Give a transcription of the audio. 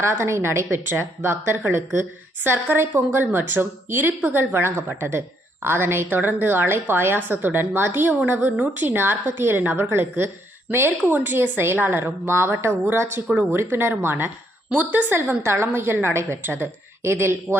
ஆராதனை நடைபெற்ற பக்தர்களுக்கு சர்க்கரை பொங்கல் மற்றும் இனிப்புகள் வழங்கப்பட்டது. அதனைத் தொடர்ந்து அலை பாயாசத்துடன் மதிய உணவு 147 நபர்களுக்கு மேற்கு ஒன்றிய செயலாளரும் மாவட்ட ஊராட்சி குழு உறுப்பினருமான முத்துசெல்வம் தலைமையில் நடைபெற்றது. இதில்